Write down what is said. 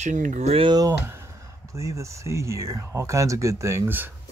Grill, I believe, let's see here, all kinds of good things.